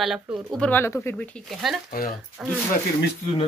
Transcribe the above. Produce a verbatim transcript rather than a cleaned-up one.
वाला फ्लोर, ऊपर वाला तो फिर भी ठीक है, है ना। हाँ, दूसरा फिर मिस्त्री।